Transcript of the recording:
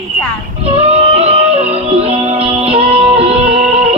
চাল।